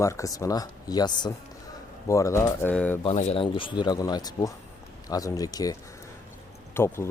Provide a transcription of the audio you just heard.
Kısmına yazsın. Bu arada bana gelen güçlü Dragonite bu. Az önceki toplu.